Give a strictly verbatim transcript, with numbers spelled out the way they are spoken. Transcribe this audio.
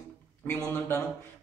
మీ ముందుంటాను.